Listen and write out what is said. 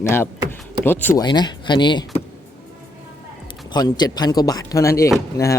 นะครับ รถสวยนะคันนี้ ผ่อน 7,000 กว่าบาทเท่านั้นเองนะฮะ